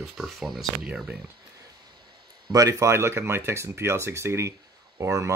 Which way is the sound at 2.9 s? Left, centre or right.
Right.